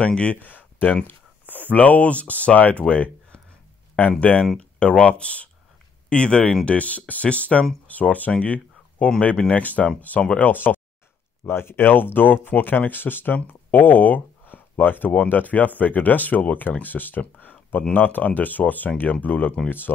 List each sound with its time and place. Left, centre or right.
0.0 s speech: left
0.4 s a sound: left
1.0 s speech: left
4.6 s speech: left
11.4 s speech: left
17.4 s a sound: left
17.9 s speech: left